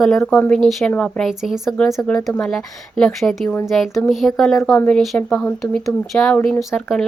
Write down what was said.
Colour combination वापरायचं, हे सगळं सगळं तुम्हाला लक्षात येऊन जाईल. तुम्ही हे कलर कॉम्बिनेशन पाहून तुम्ही तुमच्या आवडीनुसार कलर.